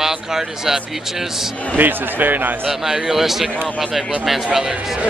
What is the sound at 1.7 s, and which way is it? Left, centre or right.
Speech, right.